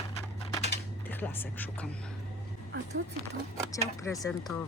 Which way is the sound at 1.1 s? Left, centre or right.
Centre.